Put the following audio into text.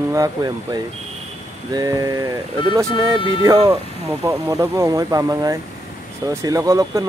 Ngaku émpé. Je édílo siné video modopé homoi pamangai. So, silokolokké.